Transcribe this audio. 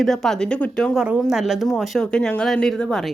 അപ്പോൾ അതിന്റെ കുറ്റവും കുറവും നല്ലതും മോശവും ഒക്കെ ഞങ്ങൾ തന്നെ ഇരുന്ന് പറയും.